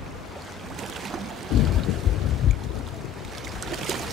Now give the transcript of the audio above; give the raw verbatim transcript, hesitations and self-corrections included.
(no speech)